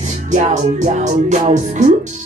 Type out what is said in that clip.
Yo, yo, yo, skrrt.